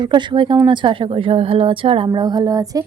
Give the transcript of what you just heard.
সবাই কেমন আছো? আশা করি সবাই ভালো আছো আর আমরাও ভালো আছি।